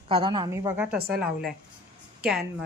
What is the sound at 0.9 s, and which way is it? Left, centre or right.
Speech, right.